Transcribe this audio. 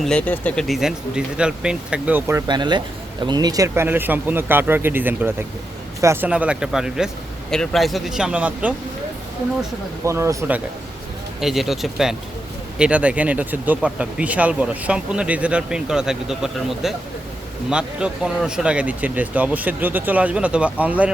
Latest একটা design, digital print থাকবে উপরের প্যানেলে এবং নিচের প্যানেলে সম্পূর্ণ কাটওয়ার্কের ডিজাইন করা থাকবে। ফ্যাশনেবল একটা পার্টি ড্রেস। এটার প্রাইসও দিচ্ছি আমরা মাত্র 1500 টাকা। 1500 টাকায়। এই যেটা হচ্ছে প্যান্ট, এটা দেখেন, এটা হচ্ছে দোপাট্টা, বিশাল বড়, সম্পূর্ণ ডিজিটাল প্রিন্ট করা থাকবে দোপাট্টার মধ্যে। মাত্র 1500 টাকায় দিচ্ছে ড্রেসটা। অবশ্যই দ্রুত চলে আসবেন অথবা অনলাইনে।